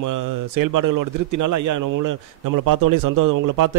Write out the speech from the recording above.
செயல்பாடுகளோட திருப்தினால ஐயா நம்மளை பார்த்தோன்னே சந்தோஷம், உங்களை பார்த்து.